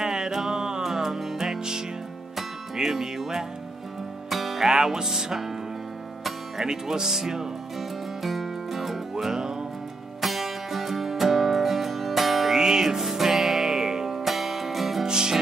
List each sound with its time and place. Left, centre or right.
0.0 s music: centre
1.6 s music: right; by 4.6 s centre
4.9 s speech: centre
6.6 s speech: centre
8.2 s music: centre
9.2 s music: centre
10.2 s music: centre
12.5 s music: centre
15.0 s music: right